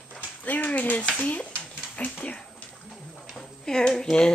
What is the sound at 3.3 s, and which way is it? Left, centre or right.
Speech, centre.